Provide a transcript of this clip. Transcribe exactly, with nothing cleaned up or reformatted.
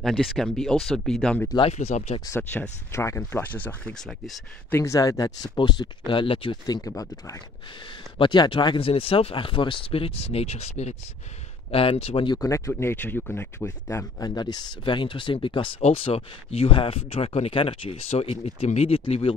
And this can be also be done with lifeless objects such as dragon plushes or things like this. Things that that's supposed to uh, let you think about the dragon. But yeah, dragons in itself are forest spirits, nature spirits. And when you connect with nature, you connect with them. And that is very interesting because also you have draconic energy. So it, it immediately will